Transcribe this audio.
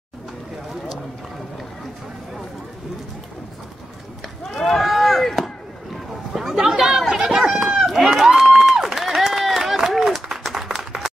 Down, down, get in there.